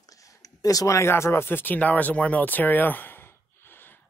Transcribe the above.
This one I got for about $15 at War Militaria.